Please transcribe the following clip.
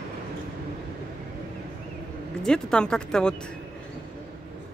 Где-то там как-то вот.